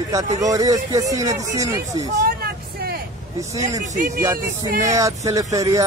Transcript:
Οι κατηγορίες ποιες είναι της σύλληψης; Της σύλληψης για τη σημαία της ελευθερίας.